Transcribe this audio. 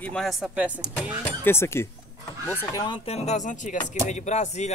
E mais essa peça aqui. O que é isso aqui? Moça, aqui é uma antena das antigas, que veio de Brasília.